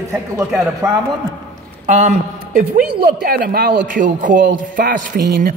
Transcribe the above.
Take a look at a problem. If we looked at a molecule called phosphine,